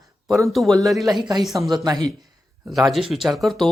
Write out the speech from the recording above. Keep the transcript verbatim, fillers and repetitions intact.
परंतु वल्लरीलाही काही समजत नाही. राजेश विचार करतो.